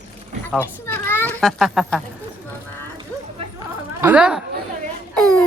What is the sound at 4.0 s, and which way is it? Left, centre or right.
Speech, centre.